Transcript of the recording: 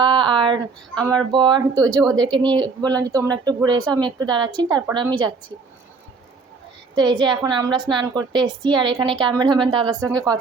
আর আমার বর তো যে ওদেরকে নিয়ে বললাম যে তোমরা একটু ঘুরে এসো, আমি একটু দাঁড়াচ্ছি, তারপরে আমি যাচ্ছি। তো এই যে এখন আমরা স্নান করতে এসেছি, আর এখানে ক্যামেরাম্যান দাদার সঙ্গে কথা।